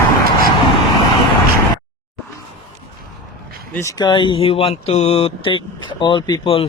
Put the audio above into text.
This guy, he want to take all people.